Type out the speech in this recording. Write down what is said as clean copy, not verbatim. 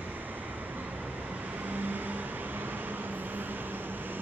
(no speech)